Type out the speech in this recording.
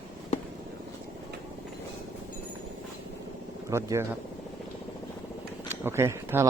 รถเยอะครับ โอเค ถ้าเรา